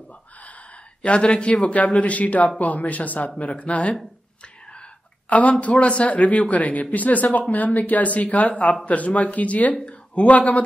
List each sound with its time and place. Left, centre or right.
1.0 s speech: left
5.3 s speech: left